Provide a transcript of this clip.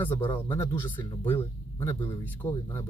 Забирали, мене дуже сильно били, мене били військові, мене